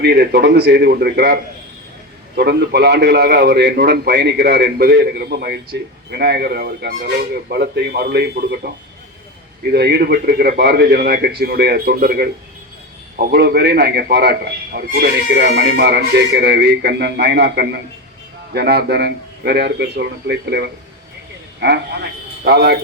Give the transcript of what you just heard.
இதை தொடர்ந்து செய்து கொண்டிருக்கிறார். தொடர்ந்து பல ஆண்டுகளாக அவர் என்னுடன் பயணிக்கிறார் என்பது எனக்கு ரொம்ப மகிழ்ச்சி. விநாயகர் அவருக்கு அந்த அளவுக்கு பலத்தையும் அருளையும் கொடுக்கட்டும். இதை ஈடுபட்டிருக்கிற பாரதிய ஜனதா கட்சியினுடைய தொண்டர்கள் அவ்வளவு பேரையும் நான் இங்கே பாராட்டுறேன். அவர் கூட நிற்கிற மணிமாறன், ஜே.கே. ரவி, கண்ணன், நயனா கண்ணன், ஜனார்தனன், வேற யார் பேர் சொல்லணும், கிளை தலைவர் ராதா.